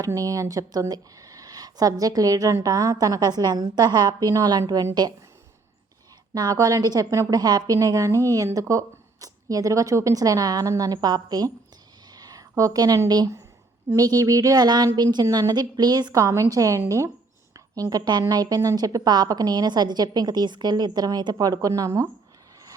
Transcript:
అని చెప్తుంది. Subject leader అంట. తనకు అసలు ఎంత హ్యాపీనో అలాంటివంటే. నాకు అలాంటివి చెప్పినప్పుడు హ్యాపీనే కానీ ఎందుకో ఎదురుగా చూపించలేను ఆ ఆనందాన్ని పాపకి. ఓకేనండి, మీకు ఈ వీడియో ఎలా అనిపించింది అన్నది ప్లీజ్ కామెంట్ చేయండి. ఇంకా 10 అయిపోయిందని చెప్పి పాపకి నేనే సర్ది చెప్పి ఇంకా తీసుకెళ్ళి ఇద్దరం అయితే పడుకున్నాము.